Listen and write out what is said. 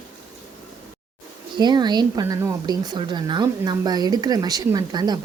ஏன் அயன் பண்ணணும் அப்படின்னு சொல்கிறேன்னா, நம்ம எடுக்கிற மெஷர்மெண்ட் வந்து.